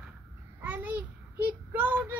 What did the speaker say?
And he throw.